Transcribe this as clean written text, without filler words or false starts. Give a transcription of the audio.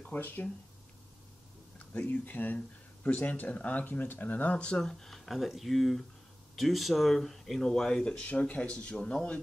Question, that you can present an argument and an answer, and that you do so in a way that showcases your knowledge.